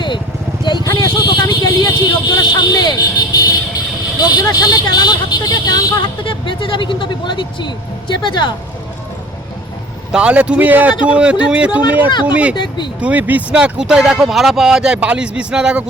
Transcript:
যে এইখানে এসো, তোকে আমি কেলিয়েছি লোকজনের সামনে, লোকজনের সামনে কেলানোর হাত থেকে, কেলান খাওয়ার হাত থেকে বেঁচে যাবি কিন্তু, আমি বলে দিচ্ছি, চেপে যা। তাহলে তুমি জুতোটা যখন খুলে ছুঁড়ে তুমি তুমি মারবো না, তখন দেখবি। তুমি বিছনা কোথায় দেখো ভাড়া পাওয়া যায়, বালিশ বিছনা দেখো।